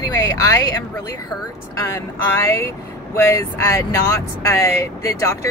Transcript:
Anyway, I am really hurt. I was not, the doctor